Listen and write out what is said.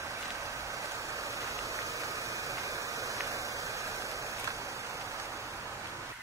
(no speech)